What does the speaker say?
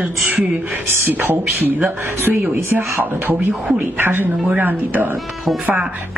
去洗头皮的，所以有一些好的头皮护理，它是能够让你的头发。